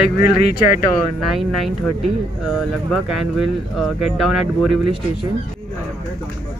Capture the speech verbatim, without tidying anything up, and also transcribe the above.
Like, we'll reach at uh, nine nine thirty uh, लगभग and we'll uh, get down at Borivali station.